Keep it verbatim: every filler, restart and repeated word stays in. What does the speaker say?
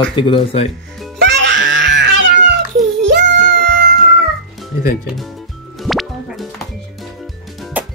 ってください。はい、さんちゃん。